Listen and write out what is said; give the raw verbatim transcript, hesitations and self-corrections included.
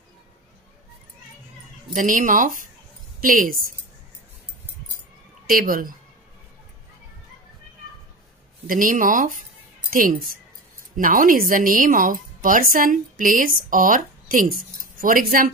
The name of place, table. The name of things. Noun is the name of person, place or things. For example,